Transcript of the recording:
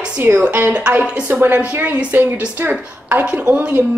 You, and so when I'm hearing you saying you're disturbed, I can only